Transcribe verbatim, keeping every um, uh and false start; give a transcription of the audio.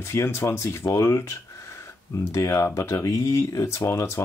vierundzwanzig Volt der Batterie, zweihundertzwanzig.